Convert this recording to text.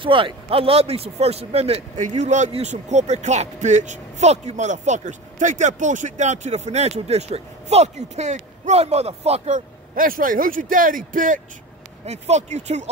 That's right. I love me some First Amendment, and you love you some corporate cock, bitch. Fuck you, motherfuckers. Take that bullshit down to the financial district. Fuck you, pig. Run, motherfucker. That's right. Who's your daddy, bitch? And fuck you too.